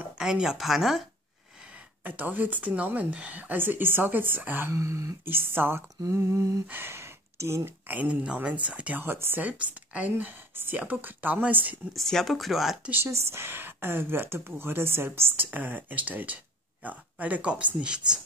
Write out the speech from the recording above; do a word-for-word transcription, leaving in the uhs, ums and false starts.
Ein Japaner, darf ich jetzt den Namen? Also ich sage jetzt, ähm, ich sag hm, den einen Namen, der hat selbst ein Serbo, damals serbokroatisches äh, Wörterbuch hat er selbst äh, erstellt. Ja, weil da gab's nichts.